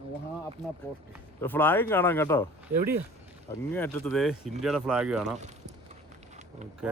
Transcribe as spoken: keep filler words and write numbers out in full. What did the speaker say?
वहाँ अपना पोस्ट है। ഫ്ലാഗും കാണാം കേട്ടോ. എവിടെയാ? അങ്ങേ അറ്റത്തതേ ഇന്ത്യയുടെ ഫ്ലാഗ് കാണാം. ഓക്കെ.